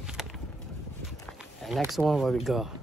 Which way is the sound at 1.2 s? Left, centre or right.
Centre.